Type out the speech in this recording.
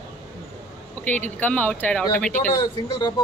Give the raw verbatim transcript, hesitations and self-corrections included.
Okay, it will come outside automatically. Yeah, without a single rub.